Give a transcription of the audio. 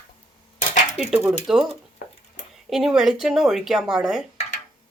ഇട്ട് കൊടുത്തു. ഇനി വെളിച്ചെണ്ണ ഒഴിക്കാൻ പാടേ.